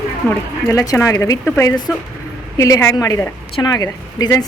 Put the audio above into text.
ನೋಡಿ, ಇದೆಲ್ಲ ಚೆನ್ನಾಗಿದೆ. ವಿತ್ ಪ್ರೈಸಸ್ಸು ಇಲ್ಲಿ ಹ್ಯಾಂಗ್ ಮಾಡಿದ್ದಾರೆ. ಚೆನ್ನಾಗಿದೆ ಡಿಸೈನ್ಸ್.